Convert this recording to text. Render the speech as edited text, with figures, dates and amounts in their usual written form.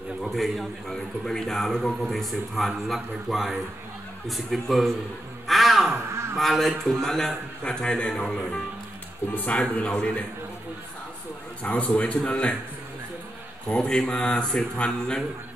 ขอเพลงอะไรคนไม่มีดาวแล้วก็ขอเพลงสืบพันธุ์รักไกวๆมิวสิกริปเปอร์อ้าวมาเลยกลุ่มนั้นแล้วน่าใช่แน่นอนเลย กลุ่มซ้ายมือเรานี่แหละ สาวสวยชุดนั้นแหละ ขอเพลงมาสืบพันธุ์และ